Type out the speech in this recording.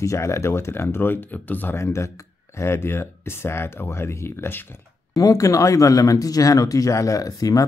تيجي على أدوات الأندرويد بتظهر عندك هذه الساعات أو هذه الأشكال. ممكن أيضا لما تيجي هنا وتيجي على ثيمات.